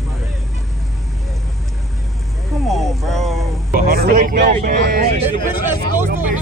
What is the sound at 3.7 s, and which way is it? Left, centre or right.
Speech, right.